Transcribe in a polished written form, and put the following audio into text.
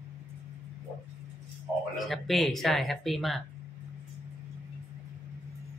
หมด ออกมาเริ่ม happy ใช่ happy มาก